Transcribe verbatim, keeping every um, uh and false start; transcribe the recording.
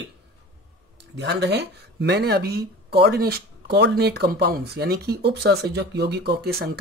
ध्यान रहे, मैंने अभी coordinate coordinate compounds यानी कि उपसहसंयोजक यौगिकों के संकल्प।